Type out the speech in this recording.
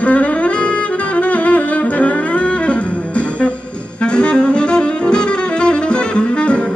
(no speech)